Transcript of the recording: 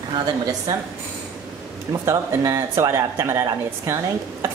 هذا المجسم المفترض ان تعمل على عملية scanning.